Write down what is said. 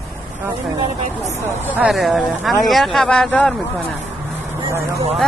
آره، همدیگر خبردار می‌کنن.